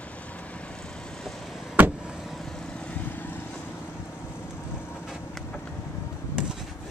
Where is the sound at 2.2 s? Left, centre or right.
Centre.